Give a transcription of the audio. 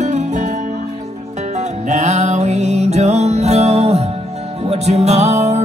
Now we don't know what tomorrow.